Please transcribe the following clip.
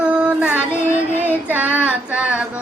ನಾಲಿಗೆ ಚಾಚದು.